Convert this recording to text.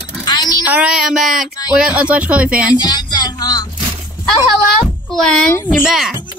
I mean, All right, I'm back. Let's watch Chloe Fan. My dad's at home. Oh, hello, Glenn. You're back.